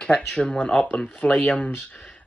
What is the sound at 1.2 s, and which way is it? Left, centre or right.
Speech, left.